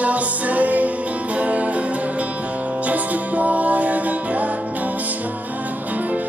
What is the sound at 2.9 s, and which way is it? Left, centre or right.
Music, right.